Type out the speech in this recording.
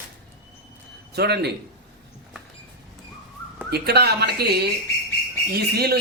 చూడండి, ఇక్కడ మనకి ఈ సీలు.